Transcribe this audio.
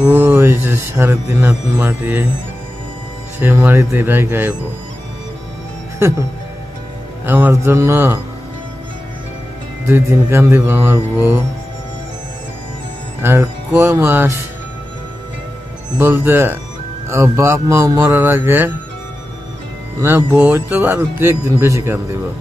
ওই যে 3.5 হাত মাটি, সে মাটিতে রাইখা আইব। আমার জন্য 2 দিন কান্দিব আমার বউ, আর কয় মাস বলতে বাপ মা মরার আগে না, বউ তো আর দু একদিন বেশি কান্দিব।